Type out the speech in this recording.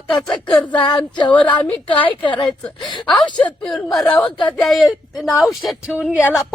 लाखाचं कर्ज आहे आमच्यावर, आम्ही काय करायचं? औषध पिऊन मरावं का? त्या व्यक्तीनं औषध ठेवून गेला.